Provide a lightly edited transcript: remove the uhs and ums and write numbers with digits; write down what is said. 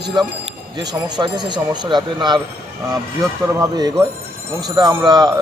ছিলাম যে সমস্যা আছে সেই সমস্যা যাতে না আর বৃহত্তরভাবে এগোয় এবং সেটা আমরা।